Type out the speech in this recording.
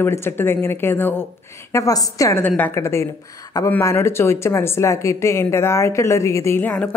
വിളിച്ചിട്ട് ഇതെങ്ങനെയൊക്കെയെന്ന് ഞാൻ ഫസ്റ്റാണ് ഇത് ഉണ്ടാക്കേണ്ടതേനും. അപ്പം ഉമ്മാനോട് ചോദിച്ച് മനസ്സിലാക്കിയിട്ട് എന്റേതായിട്ടുള്ള രീതിയിലാണ്.